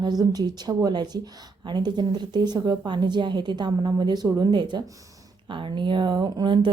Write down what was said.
तुमची इच्छा बोलायची आणि त्याच्यानंतर ते सगळं पाणी जे आहे ते तामणामध्ये सोडून द्यायचं. आणि नंतर.